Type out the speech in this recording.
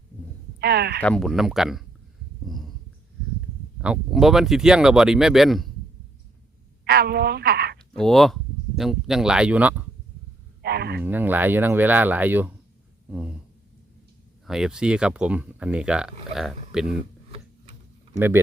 จ้า ทำบุญนำกัน เอาบ่มันสิเที่ยงแล้วบ่ดิแม่เบน 5 โมงค่ะ โอ้ยังหลายอยู่เนาะ จ้า ยังหลายอยู่ ยังเวลาหลายอยู่ ให้ FC ครับผม อันนี้ก็เป็นแม่เบน